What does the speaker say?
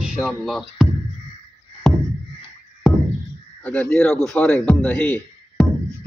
ماشاءاللہ۔ اگر جیڑھا کوئی فارغ بندہ ہے۔